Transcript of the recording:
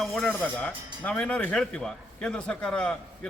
ಓಡಾಡಿದಾಗ ನಾವೇನಾದ್ರು ಹೇಳ್ತೀವ ಕೇಂದ್ರ ಸರ್ಕಾರ?